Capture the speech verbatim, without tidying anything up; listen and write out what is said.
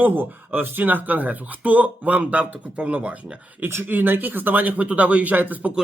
е, в стінах Конгресу? Хто вам дав таке повноваження? І, чи- і на яких основаннях ви туди виїжджаєте спокійно?